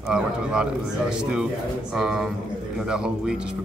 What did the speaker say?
I worked with a lot of Stu, that whole week just.